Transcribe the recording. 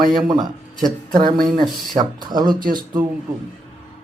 సమయమున చిత్రమైన శబ్దాలు చేస్తూ ఉంటుంది.